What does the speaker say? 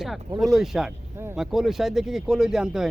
কলই শাক। মানে কলই শাক দেখে কি কলই দিয়ে আনতে হয়?